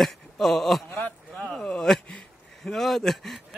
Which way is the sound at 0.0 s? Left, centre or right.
Centre.